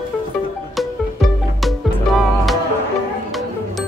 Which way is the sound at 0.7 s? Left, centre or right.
Centre.